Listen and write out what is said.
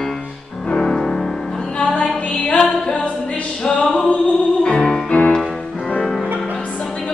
I'm not like the other girls in this show. I'm something.